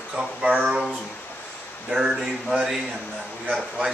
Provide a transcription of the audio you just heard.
A couple barrels and dirty, muddy, and we got a place.